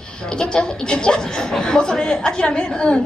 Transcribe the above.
いけちゃういけちゃう。もうそれ諦める。うん。